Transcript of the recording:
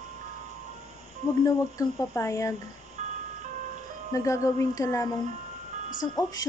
Huwag na huwag kang papayag na gagawin ka lamang isang option.